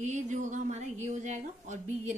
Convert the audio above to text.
ये जो होगा हमारा ये हो जाएगा और बी ये।